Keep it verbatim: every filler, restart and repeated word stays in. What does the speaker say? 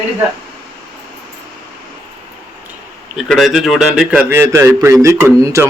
ఇక్కడైతే చూడండి, కర్రీ అయితే అయిపోయింది కొంచెం.